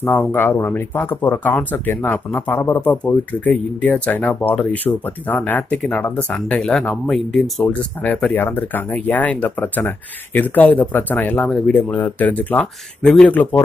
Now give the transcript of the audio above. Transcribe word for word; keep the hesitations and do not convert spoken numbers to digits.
நான் உங்க அருண். நம்ம இன்னைக்கு பார்க்க போகிற கான்செப்ட் என்ன அப்படின்னா, பரபரப்பாக போயிட்டு இருக்க India China border இஷ்யூவை பற்றி தான். நேற்றுக்கு நடந்த சண்டையில் நம்ம இந்தியன் சோல்ஜர்ஸ் நிறைய பேர் இறந்துருக்காங்க. ஏன் இந்த பிரச்சனை, எதுக்காக இந்த பிரச்சனை, எல்லாமே இந்த வீடியோ மூலமா தெரிஞ்சுக்கலாம். இந்த வீடியோக்குள்ள போகிற